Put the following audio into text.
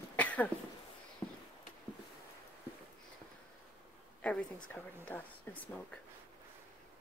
Everything's covered in dust and smoke.